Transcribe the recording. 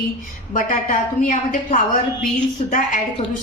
बटाटा, तुम्ही यामध्ये फ्लावर, बीन्स सुद्धा ॲड करू.